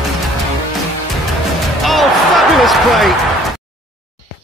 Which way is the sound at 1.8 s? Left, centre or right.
Centre.